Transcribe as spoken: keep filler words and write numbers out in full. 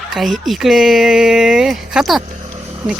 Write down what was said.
काही इकडे खातात आणि.